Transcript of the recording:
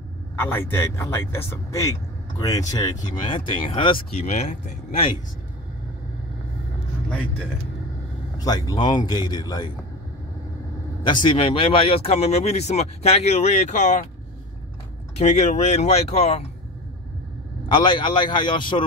I like that. I like that's a big Grand Cherokee, man. That thing husky, man. That thing nice. I like that. It's like elongated, like. That's it, man. Anybody else coming, man? We need some. Can I get a red car? Can we get a red and white car? I like how y'all show the